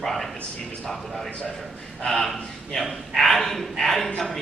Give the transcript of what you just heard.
Product that Steve just talked about, et cetera. Adding company